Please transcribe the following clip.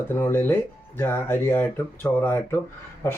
ത്തിനുള്ളിൽ അരിയായിട്ടും ചോറായിട്ടും.